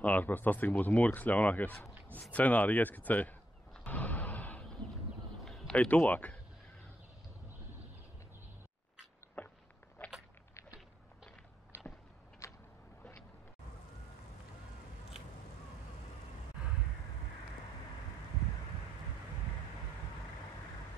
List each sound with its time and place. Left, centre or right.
0.0 s speech: left
3.8 s artillery fire: left
5.4 s a sound: centre
5.7 s speech: centre
9.4 s a sound: left
12.4 s vehicle: left